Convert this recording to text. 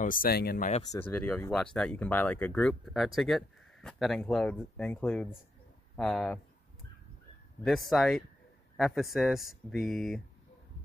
I was saying in my Ephesus video, if you watch that, you can buy like a group ticket that includes this site, Ephesus, the